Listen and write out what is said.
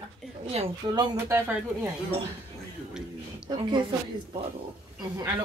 อีหยังคือล่มดูใต้ไฟดูอีหยัง Look, it's on his bottle. อือฮึอ่ะ.